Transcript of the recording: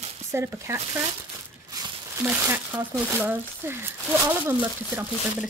Set up a cat trap. My cat Cosmos loves, well, all of them love to sit on paper, but